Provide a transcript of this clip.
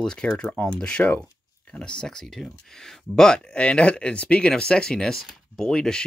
Coolest character on the show. Kind of sexy, too. But, and speaking of sexiness, boy, does she